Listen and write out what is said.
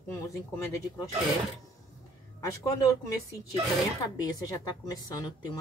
Com as encomendas de crochê. Mas quando eu comecei a sentir que a minha cabeça já tá começando a ter uma